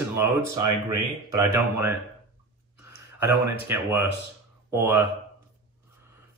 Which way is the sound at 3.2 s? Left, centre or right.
Centre.